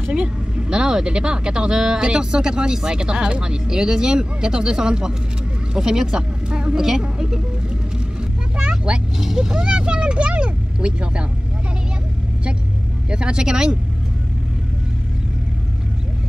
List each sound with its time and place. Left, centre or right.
0.1 s a woman's voice: centre
8.2 s music: right
9.2 s vehicle: centre
13.1 s speech: centre